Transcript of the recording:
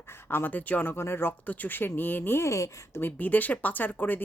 আমাদের জনগণের রক্ত চুষে নিয়ে নিয়ে তুমি বিদেশে পাচার করে।